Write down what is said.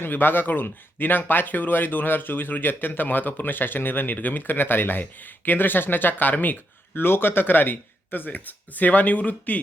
विभागाकडून दिनांक 5 फेब्रुवारी 2024 रोजी अत्यंत महत्त्वपूर्ण शासन निर्णय निर्गमित करण्यात आलेला आहे. केंद्र शासनाच्या कार्मिक, लोकतक्रारी तसेच सेवानिवृत्ती.